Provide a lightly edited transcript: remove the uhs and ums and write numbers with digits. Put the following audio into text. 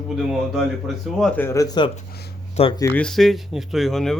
Будемо далі працювати. Рецепт так і висить, ніхто його не